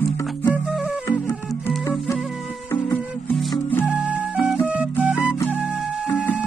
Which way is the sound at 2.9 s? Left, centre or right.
Left.